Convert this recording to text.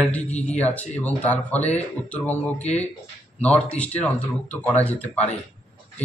কী কী আছে এবং তার ফলে উত্তরবঙ্গকে নর্থ ইস্টের অন্তর্ভুক্ত করা যেতে পারে।